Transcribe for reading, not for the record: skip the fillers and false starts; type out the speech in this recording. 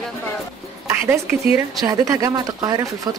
أحداث كتيرة شهدتها جامعة القاهرة في الفترة.